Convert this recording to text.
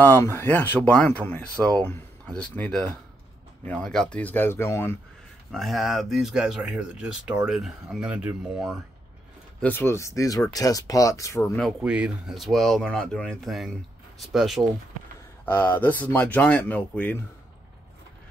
Yeah, she'll buy them from me. So I just need to, you know, I got these guys going. And I have these guys right here that just started. I'm going to do more. These were test pots for milkweed as well. They're not doing anything special. This is my giant milkweed.